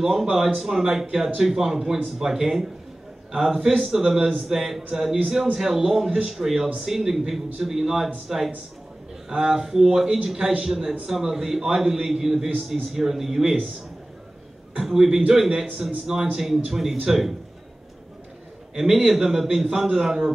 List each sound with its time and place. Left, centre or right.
0.0 s a man's voice: centre
1.8 s a man's voice: right
2.1 s a man's voice: centre
14.8 s a man's voice: centre
15.8 s a man's voice: centre
19.0 s a man's voice: centre